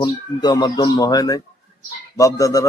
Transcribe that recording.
কিন্তু আমার জন্ম হয় নাই। বাপ দাদারা।